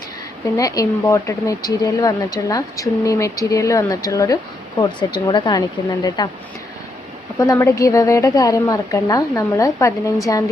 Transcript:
പിന്നെ imported material വന്നിട്ടുള്ള ചുന്നി material വന്നിട്ടുള്ളൊരു code സെറ്റും കൂടെ കാണിക്കുന്നുണ്ട് കേട്ടോ. അപ്പോൾ നമ്മുടെ ഗിവ് അവേയുടെ കാര്യം മറക്കണ്ട. നമ്മൾ 15-ാം.